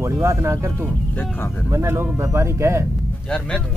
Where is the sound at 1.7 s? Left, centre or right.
Right.